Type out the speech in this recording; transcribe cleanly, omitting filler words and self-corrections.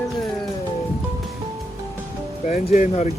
Evet. Bence en